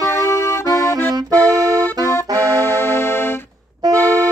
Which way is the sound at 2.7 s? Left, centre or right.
Left.